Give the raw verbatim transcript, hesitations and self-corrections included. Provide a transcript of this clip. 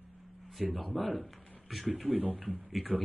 C'est normal, puisque tout est dans tout, et que